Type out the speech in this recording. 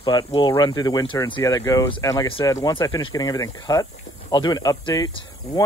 But we'll run through the winter and see how that goes. And like I said, once I finish getting everything cut, I'll do an update.